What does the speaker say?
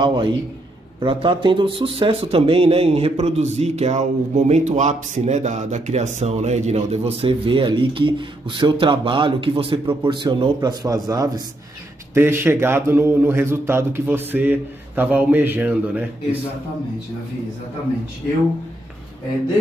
Aí para estar tendo sucesso também, né, em reproduzir, que é o momento ápice, né, da criação, né, Edinaldo? É você ver ali que o seu trabalho, o que você proporcionou para as suas aves, ter chegado no resultado que você estava almejando, né? Exatamente, Davi, exatamente. Eu,